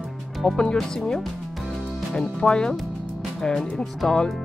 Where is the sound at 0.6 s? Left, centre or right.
Centre.